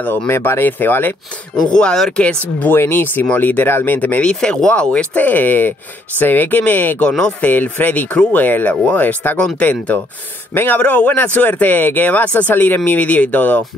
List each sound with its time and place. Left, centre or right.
0.3 s speech: left
1.6 s speech: centre
2.9 s speech: left
4.2 s speech: centre
5.2 s speech: left
7.1 s speech: centre
7.4 s speech: left
10.5 s a man's voice: left
10.8 s speech: left